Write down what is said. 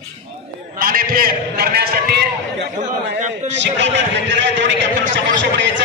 नाणेफेक करण्यासाठी शिक्का घेतलेला आहे. दोन्ही कॅप्टन समोर समोर यायचं.